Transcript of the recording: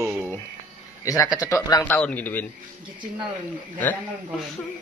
Wis ra kecethuk pirang tahun gitu, Win? Di channel, channel.